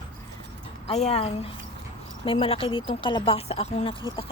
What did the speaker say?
Ayan. May malaki ditong kalabasa akong nakita.